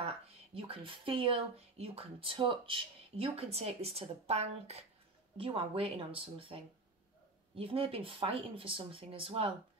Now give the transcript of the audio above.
You can feel, you can touch, you can take this to the bank. You are waiting on something. You've maybe been fighting for something as well.